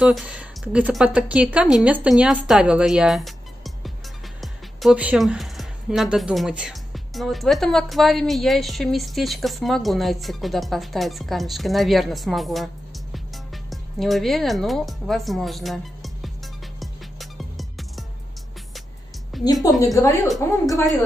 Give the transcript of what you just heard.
Как говорится, под такие камни места не оставила я. В общем, надо думать. Но вот в этом аквариуме я еще местечко смогу найти, куда поставить камешки. Наверное, смогу. Не уверена, но возможно. Не помню, говорила, по-моему, говорила.